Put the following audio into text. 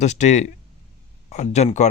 সন্তুষ্টি অর্জন করে।